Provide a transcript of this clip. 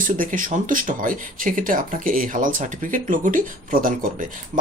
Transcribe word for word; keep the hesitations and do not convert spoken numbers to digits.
দেখে সন্তুষ্ট হয়, সেক্ষেত্রে আপনাকে এই হালাল সার্টিফিকেট লোগোটি প্রদান করবে।